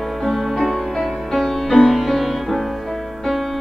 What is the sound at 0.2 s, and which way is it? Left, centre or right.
Music, centre.